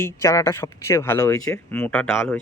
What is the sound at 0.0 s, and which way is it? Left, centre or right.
Speech, centre.